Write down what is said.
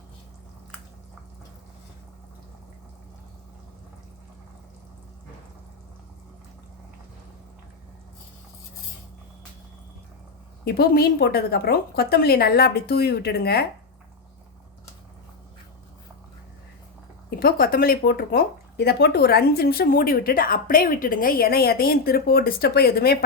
இப்போது மீன் போட்டதுக்கப்புறம் கொத்தமல்லி நல்லா அப்படி தூவி விட்டுடுங்க. இப்போ கொத்தமல்லி போட்டிருக்கோம். இதை போட்டு ஒரு 5 நிமிஷம் மூடி விட்டுட்டு அப்படியே விட்டுடுங்க. ஏன்னா எதையும் திருப்போ டிஸ்டர்போ எதுவுமே.